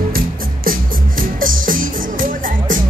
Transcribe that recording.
She's more like.